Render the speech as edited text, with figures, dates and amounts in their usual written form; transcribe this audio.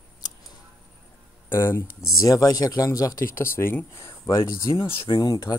Sehr weicher Klang, sagte ich deswegen, weil die Sinusschwingung tatsächlich